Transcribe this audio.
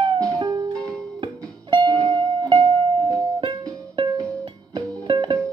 (no speech)